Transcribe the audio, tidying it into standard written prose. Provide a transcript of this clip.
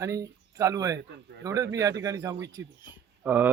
आणि चालू आहे, एवढंच मी या ठिकाणी सांगू इच्छितो.